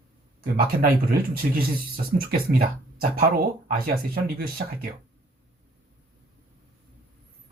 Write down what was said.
그 마켓 라이브를 좀 즐기실 수 있었으면 좋겠습니다. 자, 바로 아시아 세션 리뷰 시작할게요.